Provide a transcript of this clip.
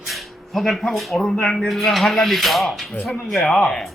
사다리 타고 오르락 내리락 하려니까 귀찮은 거야.